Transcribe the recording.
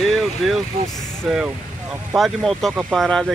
Meu Deus do céu. Uma pá de motoca parada.